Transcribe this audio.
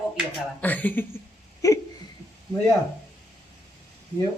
પોપીઓ ખાવા. મજા.